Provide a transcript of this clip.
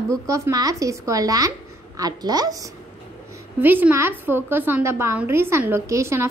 Book of maps is called an atlas. Which maps focus on the boundaries and location of